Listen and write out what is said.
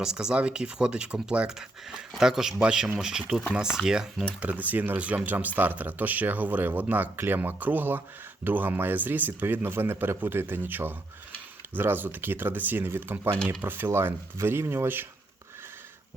Розказав, який входить в комплект. Також бачимо, що тут у нас є, ну, традиційний розйом джампстартера. То, що я говорив, одна клема кругла, друга має зріз, відповідно, ви не перепутаєте нічого. Зразу такий традиційний від компанії Profiline вирівнювач.